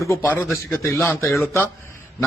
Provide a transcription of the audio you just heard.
ಪಾರದರ್ಶಕತೆ ಇಲ್ಲ ಅಂತ ಹೇಳುತ್ತಾ.